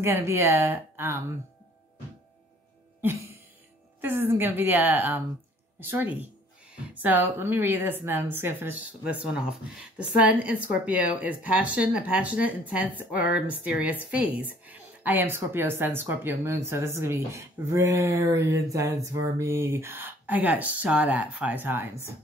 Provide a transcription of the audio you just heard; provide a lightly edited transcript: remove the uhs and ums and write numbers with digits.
Gonna be a this isn't gonna be a shorty. So let me read this and then I'm just gonna finish this one off. The sun in Scorpio is passion, a passionate, intense, or mysterious phase. I am Scorpio sun, Scorpio moon, so this is gonna be very intense for me. I got shot at 5 times.